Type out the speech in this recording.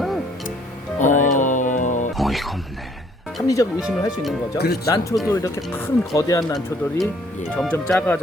어이가 없네. 합리적 의심을 할 수 있는 거죠. 그렇죠. 난초도 이렇게 큰 거대한 난초들이 예. 점점 작아져.